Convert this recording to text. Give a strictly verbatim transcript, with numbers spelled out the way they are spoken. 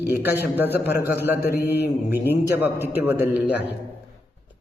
एका शब्दाचा फरक असला तरी मिनिंगच्या बाबतीत ते बदललेले आहेत.